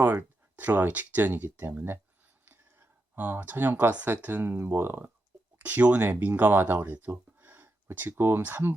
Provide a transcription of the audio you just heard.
8월 들어가기 직전이기 때문에 천연가스 하여튼 뭐 기온에 민감하다 그래도 지금